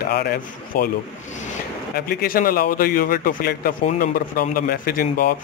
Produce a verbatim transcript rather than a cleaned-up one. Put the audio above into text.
are as follow. Application allow the user to select the phone number from the message inbox.